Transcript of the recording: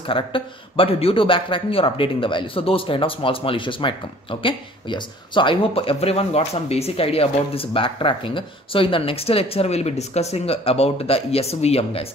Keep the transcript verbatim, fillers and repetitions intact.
Correct, but due to backtracking you are updating the value. So those kind of small small issues might come. Okay, yes. So I hope everyone got some basic idea about this backtracking. So in the next lecture we'll be discussing about the S V M, guys.